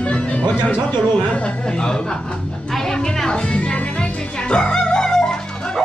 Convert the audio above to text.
Ủa chăm sóc cho luôn hả? Ừ. Ai em cái nào? Trang cái đấy cho Trang.